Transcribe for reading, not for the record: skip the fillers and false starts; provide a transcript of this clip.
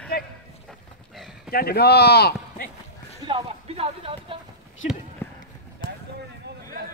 Geldi. Oyna. Bir daha bak. Bir daha, bir daha, bir daha. Şimdi.